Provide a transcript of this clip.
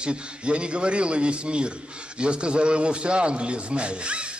Я не говорила весь мир, я сказала, его вся Англия знает.